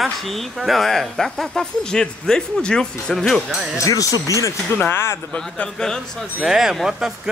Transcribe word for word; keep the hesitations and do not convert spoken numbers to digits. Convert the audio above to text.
Não, é, tá, tá, tá fundido. Tudo aí fundiu, filho. Você não viu? Já era. Giro subindo aqui do nada, o bagulho tá ficando sozinho. É, a moto tá ficando.